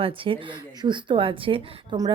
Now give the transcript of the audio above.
আছে, সুস্থ আছে। তোমরা।